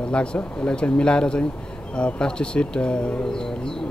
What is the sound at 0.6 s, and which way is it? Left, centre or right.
Speech, left.